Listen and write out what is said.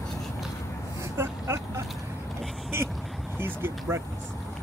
He's getting breakfast.